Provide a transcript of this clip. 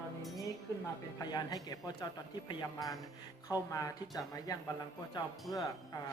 ณีนี้ขึ้นมาเป็นพยานให้แก่พระเจ้าตอนที่พญามารเข้ามาที่จะมาแย่งบัลลังก์พระเจ้าเพื่อ